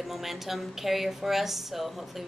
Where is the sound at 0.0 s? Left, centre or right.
Centre.